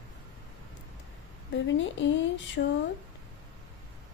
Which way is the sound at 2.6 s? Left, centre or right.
Left.